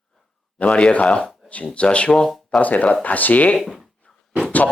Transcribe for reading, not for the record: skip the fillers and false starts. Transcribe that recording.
내 말 이해 가요? 진짜 쉬워. 따라서 얘들아, 다시. 첫